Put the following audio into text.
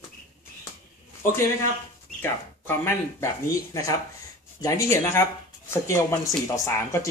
โอเคไหมครับ กับความแม่นแบบนี้นะครับ อย่างที่เห็นนะครับ สเกลมัน 4 ต่อ 3 ก็จริง